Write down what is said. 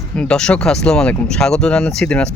দর্শক আসসালামু আলাইকুম, স্বাগত জানাচ্ছি দিনাজপুর।